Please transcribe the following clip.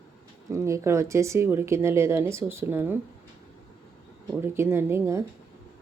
ఇక్కడ వచ్చేసి ఉడికిందా లేదా అని చూస్తున్నాను. ఉడికిందండి. ఇంకా.